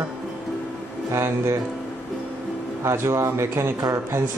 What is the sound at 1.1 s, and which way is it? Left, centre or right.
Speech, right.